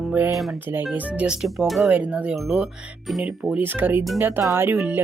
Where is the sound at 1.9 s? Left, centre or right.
Centre.